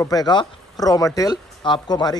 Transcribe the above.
रुपए का raw material आपको हमारे।